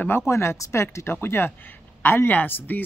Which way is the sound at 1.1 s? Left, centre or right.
Left.